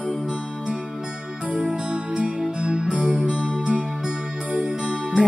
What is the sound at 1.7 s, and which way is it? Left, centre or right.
Music, right.